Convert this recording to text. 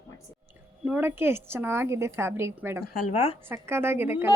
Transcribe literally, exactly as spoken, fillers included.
ಮಾಡಿಸಿ. ನೋಡೋಕ್ಕೆ ಎಷ್ಟು ಚೆನ್ನಾಗಿದೆ ಫ್ಯಾಬ್ರಿಕ್ ಮೇಡಮ್. ಅಲ್ವಾ? ಸಕ್ಕದಾಗಿದೆ.